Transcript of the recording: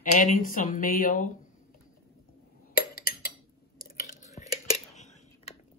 Adding some mayo.